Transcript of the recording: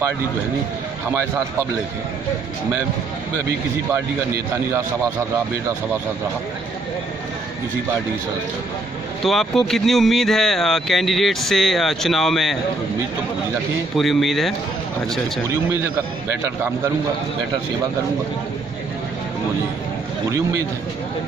Party तो है नहीं, हमारे साथ पब्लिक है। मैं अभी किसी पार्टी का नेता नहीं रहा, सभासद रहा, बेटा सभासद रहा, किसी पार्टी की सदस्य। तो आपको कितनी उम्मीद है कैंडिडेट से चुनाव में? उम्मीद तो पूरी रखें। पूरी उम्मीद है। अच्छा। पूरी उम्मीद है, बेटर काम करूंगा, बेटर सेवा करूंगा, तो मुझे पूरी उम्मीद है।